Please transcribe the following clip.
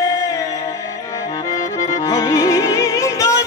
ہوندا۔